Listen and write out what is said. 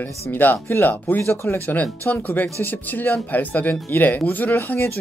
했습니다. 휠라 보이저 컬렉션은 1977년 발사된 이래 우주를 항해